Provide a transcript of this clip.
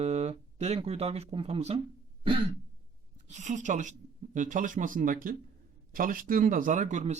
Derin kuyu dalgıç pompamızın susuz çalışmasındaki çalıştığında zarar görmesi.